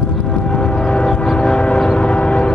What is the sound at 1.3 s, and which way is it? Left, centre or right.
Train, left.